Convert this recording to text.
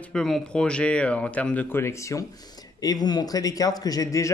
Petit peu mon projet en termes de collection et vous montrer les cartes que j'ai déjà.